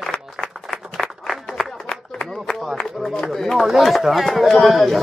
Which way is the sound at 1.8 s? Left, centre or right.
Centre.